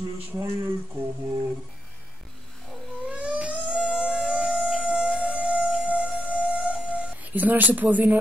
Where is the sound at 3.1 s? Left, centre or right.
Right.